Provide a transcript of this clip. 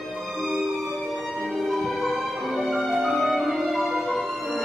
(no speech)